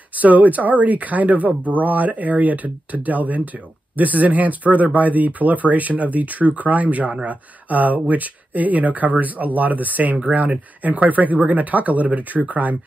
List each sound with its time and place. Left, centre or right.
0.1 s speech: right